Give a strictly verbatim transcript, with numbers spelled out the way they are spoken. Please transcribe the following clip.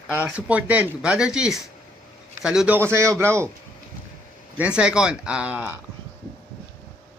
Uh, support din, Brother Cheese. Saludo ko sa iyo, bro. Then second, ah... Uh,